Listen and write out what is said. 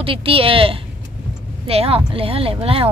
Ti ti ê. Lẻ họ, lẻ họ, lẻ vào lại.